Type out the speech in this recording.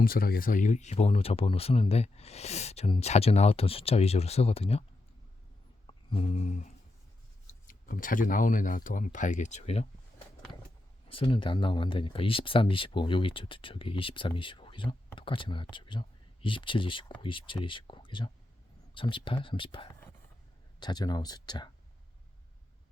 검술학에서 이 번호 저 번호 쓰는데 저는 자주 나왔던 숫자 위주로 쓰거든요. 그럼 자주 나오는 애나 또 한번 봐야겠죠. 그죠? 쓰는데 안 나오면 안 되니까. 23, 25 여기 있죠. 저기 23, 25 그죠? 똑같이 나왔죠. 그죠? 27, 29, 27, 29 그죠? 38, 38 자주 나온 숫자.